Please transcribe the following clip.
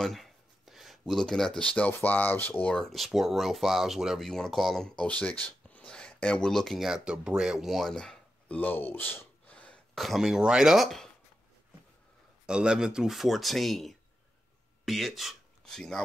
We're looking at the Stealth 5s or the Sport Royal 5s, whatever you want to call them, 06. And we're looking at the Bred 1 lows. Coming right up, 11 through 14, bitch. See, now.